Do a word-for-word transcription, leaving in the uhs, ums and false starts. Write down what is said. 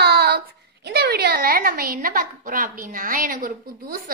இந்த வீடியோவில் நம்ம என்ன பார்க்க போகிறோம் அப்படின்னா, எனக்கு ஒரு புது.